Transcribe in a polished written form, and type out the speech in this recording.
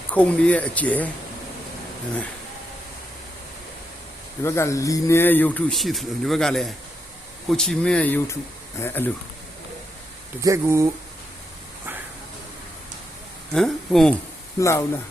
ခုံတွေရဲ့အကျယ်ဒီဘက်ကလီနင်ရဲ့ရုပ်ထုရှိသလိုဒီဘက်ကလည်းဟိုချီမင်းရဲ့ရုပ်ထုအဲအဲ့လိုတကက်ကိုဟမ်ဘုံလောက်လား။